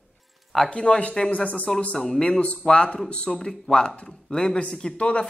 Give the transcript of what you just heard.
Aqui nós temos essa solução, menos 4 sobre 4. Lembre-se que toda